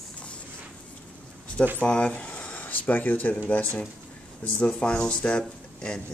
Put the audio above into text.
Step 5, speculative investing. This is the final step and